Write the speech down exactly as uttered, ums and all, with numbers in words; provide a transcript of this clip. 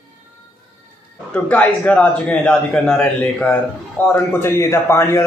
तो गाइस घर आ चुके हैं दादी का नारियल लेकर, और उनको चाहिए था पानी और।